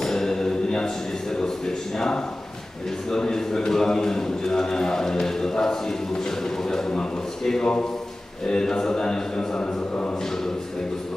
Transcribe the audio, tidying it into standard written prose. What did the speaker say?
Dnia 30 stycznia, zgodnie z regulaminem udzielania dotacji z budżetu powiatu malborskiego na zadania związane z ochroną środowiska i gospodarki.